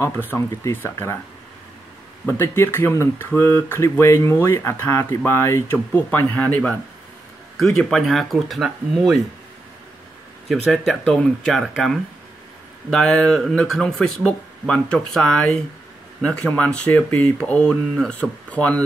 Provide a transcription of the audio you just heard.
អស់ប្រសង់ជាទីសក្ការៈ។ បន្តិចទៀតខ្ញុំនឹងធ្វើឃ្លីបវែងមួយអត្ថាធិប្បាយចំពោះបញ្ហានេះបាទ គឺជាបញ្ហាគ្រោះថ្នាក់មួយ ជាពិសេសតាក់ទងនឹងចារកម្ម ដែលនៅក្នុង Facebook បានចុះផ្សាយណា ខ្ញុំបាន share ពីប្អូនសុភ័ណ្ឌ។